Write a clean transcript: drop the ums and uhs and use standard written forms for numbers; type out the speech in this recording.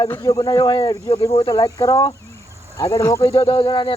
Video બનાવ્યો હોય, video ગમ્યો હોય તો લાઈક કરો, આગળ મોકલી દો 10 જણાને.